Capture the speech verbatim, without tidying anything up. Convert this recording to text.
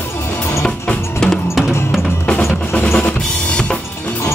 (no speech)